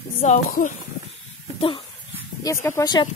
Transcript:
За ухо. Там детская площадка.